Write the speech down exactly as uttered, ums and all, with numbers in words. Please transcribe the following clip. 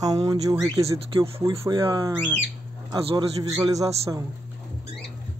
Aonde o requisito que eu fui foi a, as horas de visualização.